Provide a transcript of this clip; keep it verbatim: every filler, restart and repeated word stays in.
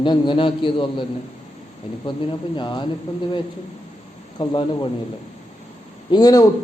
എങ്ങനെ ആക്കിയതും അല്ല തന്നെ. അതിനിപ്പോൾ എന്തിനാ ഞാനിപ്പോൾ എന്ത് വെച്ചു, കള്ളാന്റെ പണിയല്ലേ. ഇങ്ങനെ.